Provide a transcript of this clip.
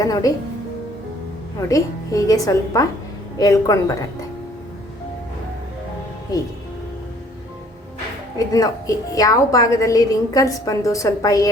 ನೋಡಿ ನೋಡಿ, ಹೀಗೆ ಸ್ವಲ್ಪ ಎಳ್ಕೊಂಡು ಬರುತ್ತೆ ಹೀಗೆ. ಇದನ್ನು ಯಾವ ಭಾಗದಲ್ಲಿ ರಿಂಕಲ್ಸ್ ಬಂದು ಸ್ವಲ್ಪ.